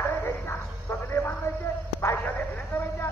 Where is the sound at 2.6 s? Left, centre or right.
Left.